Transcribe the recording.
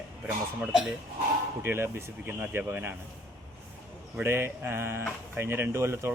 ബ്രഹ്മസ്വം മഠത്തിൽ കുട്ടികളെ അഭ്യസിപ്പിക്കുന്ന അധ്യാപകനാണ്. ഇവിടെ കഴിഞ്ഞ 2 കൊല്ലത്തോളം.